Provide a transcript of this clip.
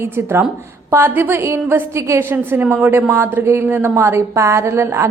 ഈ ചിത്രം പതിവ് ഇൻവെസ്റ്റിഗേഷൻ സിനിമകളുടെ മാതൃകയിൽ നിന്ന് മാറി പാരലൽ.